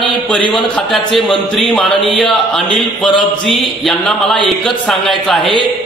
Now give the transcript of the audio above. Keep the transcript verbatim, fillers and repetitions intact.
आणि परिवहन खात्याचे मंत्री माननीय अनिल परबजी यांना मला एकच सांगायचं आहे.